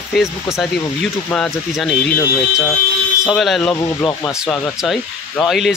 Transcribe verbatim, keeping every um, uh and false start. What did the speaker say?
फेसबुकको साथी एवं युट्युबमा जतिजना हेरिरहनु भएको छ सबैलाई लबुको ब्लगमा स्वागत छ है। र अहिले।